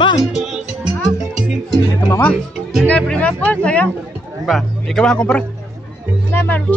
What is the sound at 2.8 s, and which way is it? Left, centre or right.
Speech, centre.